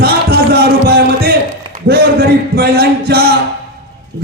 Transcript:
7,000 रुपयामध्ये गोरगरीब महिलांच्या.